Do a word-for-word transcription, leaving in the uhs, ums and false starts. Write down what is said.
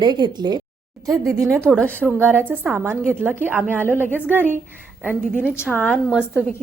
घेतले. तिथे दिदीने थोडं शृंगाराचं सामान घेतलं की आम्ही आलो लगेच घरी आणि दिदीने छान मस्तपैकी.